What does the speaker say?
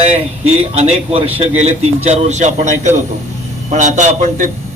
ही अनेक वर्ष, गेले 3-4 वर्ष आपण ऐकत होतो, पण आता आपण ते.